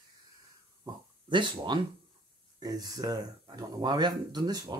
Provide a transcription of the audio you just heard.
Well, this one is, I don't know why we haven't done this one.